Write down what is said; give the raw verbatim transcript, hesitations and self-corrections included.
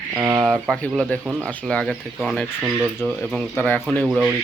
আর পাখিগুলো দেখুন, আসলে আগে থেকে অনেক সৌন্দর্য এবং তারা এখনই উড়াউড়ি।